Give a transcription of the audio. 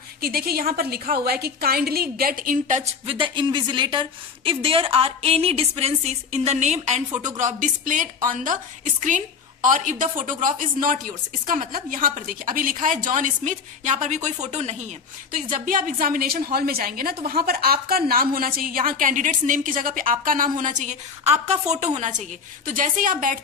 कि देखिए यहाँ पर लिखा हुआ है कि kindly get in touch with the invigilator if there are any discrepancies in the name and photograph displayed on the screen और if the photograph is not yours। इसका मतलब यहाँ पर देखिए अभी लिखा है जॉन स्मिथ, यहाँ पर भी कोई फोटो नहीं है। तो जब भी आप एग्जामिनेशन हॉल में जाएंगे ना तो वहां पर आपका नाम होना चाहिए, यहाँ कैंडिडेट्स नेम की जगह पे आपका नाम होना चाहिए, आपका फोटो होना चाहिए। तो जैसे ही आप बैठते